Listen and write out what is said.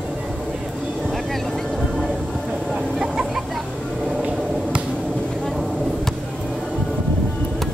Acá el osito.